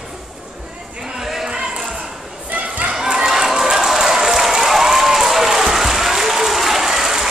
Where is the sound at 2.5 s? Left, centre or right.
Right.